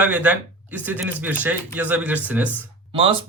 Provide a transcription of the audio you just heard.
Klavyeden istediğiniz bir şey yazabilirsiniz. Mouse.